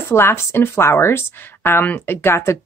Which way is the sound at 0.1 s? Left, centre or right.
Left.